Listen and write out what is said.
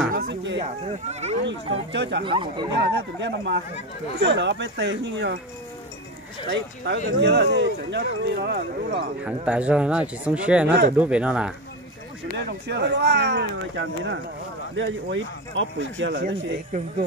Heev tas zog no tsis xoob siab no tus dub pem no na.